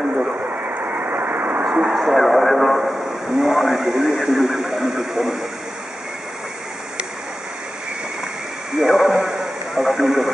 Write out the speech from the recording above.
Es ist zwar leider nur eine geringe Summe zusammengekommen. Wir hoffen auf die